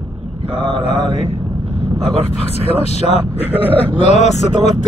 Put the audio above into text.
Caralho, hein? Agora posso relaxar. Nossa, tava.